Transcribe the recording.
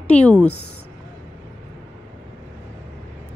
Lettuce.